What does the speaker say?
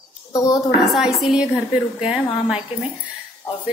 तो वो थोड़ा सा इसीलिए घर पे रुक गए हैं वहाँ मायके में। और फिर।